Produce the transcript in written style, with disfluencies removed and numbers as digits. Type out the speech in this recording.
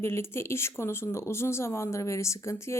Birlikte iş konusunda uzun zamandır beri sıkıntı.